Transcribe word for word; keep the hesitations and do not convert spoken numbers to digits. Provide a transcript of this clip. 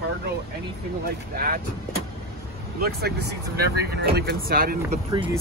Cargo, anything like that. Looks like the seats have never even really been sat in the previous.